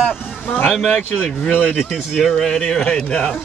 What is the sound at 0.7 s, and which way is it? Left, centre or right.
Speech, centre.